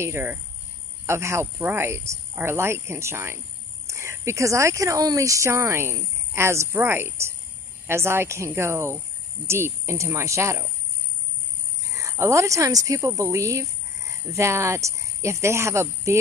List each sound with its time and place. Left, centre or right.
0.0 s speech: right
1.6 s speech: right
6.8 s speech: right
11.9 s speech: right
13.2 s a sound: right
14.3 s speech: right